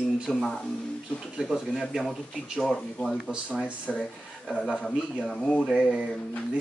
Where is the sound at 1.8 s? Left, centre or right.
Centre.